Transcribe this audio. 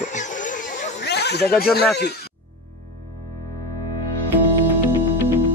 Vi tengo aggiornati.